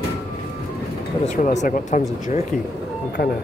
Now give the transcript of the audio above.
I just realised I got tons of jerky. I'm kind of